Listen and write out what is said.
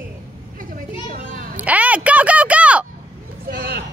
太久没踢球了。哎，Go go go！